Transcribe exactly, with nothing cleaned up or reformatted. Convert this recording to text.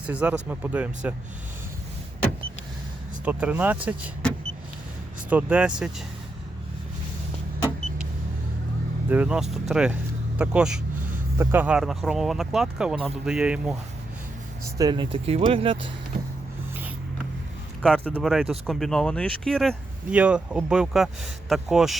Зараз ми подивимося. сто тринадцять, сто десять, дев'яносто три. Також така гарна хромова накладка, вона додає йому стильний такий вигляд. Карти дверей тут з комбінованої шкіри, є оббивка. Також.